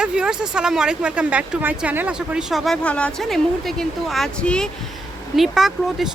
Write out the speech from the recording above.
Viewers, আসসালামু আলাইকুম, welcome back to my channel. আশা করি সবাই ভালো আছেন। এই মুহূর্তে কিন্তু আছি নিপা ক্লথ।